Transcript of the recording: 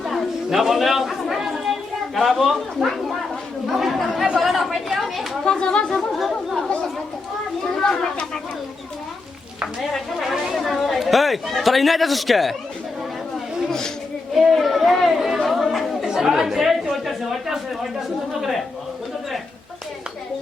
না বল নাও। কারাবো। এই তোরা ইনাই যাচ্ছিস কে? ওইটাছে, ওইটাছে, ওইটাছে, সুন্দর করে, সুন্দর করে।